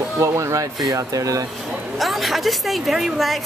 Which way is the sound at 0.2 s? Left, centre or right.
Right.